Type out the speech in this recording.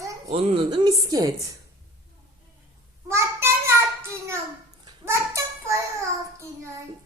Onun adı Misket.